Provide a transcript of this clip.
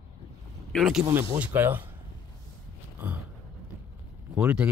이렇게 보면 보실까요? 골이 되게.